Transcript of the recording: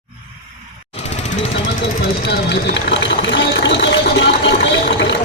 మీ సమస్యలు పరిష్కారం అయితే మిమ్మల్ని కూర్చోబెట్టి మాట్లాడితే.